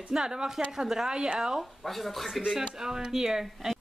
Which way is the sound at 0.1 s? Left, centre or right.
Right.